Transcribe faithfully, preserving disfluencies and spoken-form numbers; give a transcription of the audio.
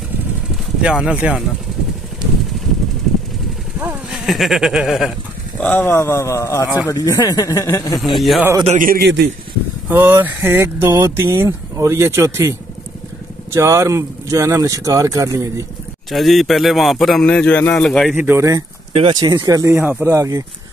ध्यान नाल ध्यान नाल। वाह वाह वाह वाह, हाथ से बड़ी है। यार उधर गिर गई थी। और एक दो तीन और ये चौथी, चार जो है ना हमने शिकार कर लिए जी। अच्छा जी, पहले वहां पर हमने जो है ना लगाई थी डोरें, जगह चेंज कर ली यहाँ पर आके।